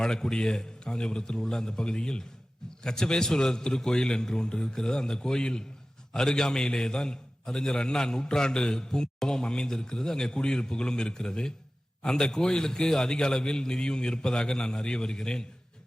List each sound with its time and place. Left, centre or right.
0.0 s a man's voice: centre